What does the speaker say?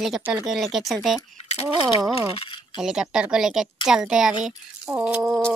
Helicopter को लेके चलते। ओ हेलीकॉप्टर को लेके चलते अभी। ओ।